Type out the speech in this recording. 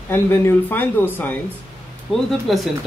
And when you will find those signs, pull the placenta.